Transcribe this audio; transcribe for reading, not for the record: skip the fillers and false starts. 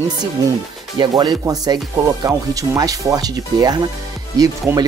Em segundo. E agora ele consegue colocar um ritmo mais forte de perna e como ele